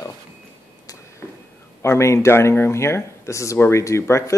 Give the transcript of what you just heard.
Our main dining room here. This is where we do breakfast.